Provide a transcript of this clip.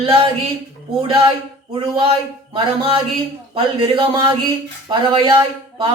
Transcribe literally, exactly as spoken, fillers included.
புல்லாகி பூடாய் புழுவாய் மரமாகி பல்விருகமாகி பறவையாய்.